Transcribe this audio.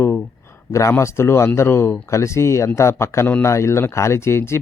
గ్రామస్తులు అందరూ కలిసి అంతా పక్కన ఉన్న ఇళ్ళను ఖాళీ చేయించి.